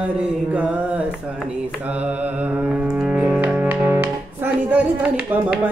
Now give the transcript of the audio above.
रे गा सा नि सा, ये ऐसा है। सा नि दा रे धा नि प म प।